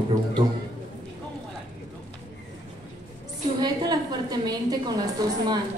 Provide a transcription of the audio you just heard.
Preguntó. Sujétala fuertemente con las dos manos.